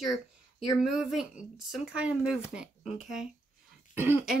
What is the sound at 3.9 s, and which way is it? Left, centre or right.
Throat clearing, centre.